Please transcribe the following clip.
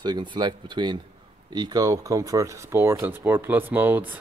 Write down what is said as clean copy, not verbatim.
So you can select between Eco, Comfort, Sport and Sport Plus modes.